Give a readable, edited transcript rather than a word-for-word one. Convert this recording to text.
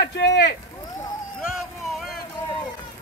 Bravo, Edo!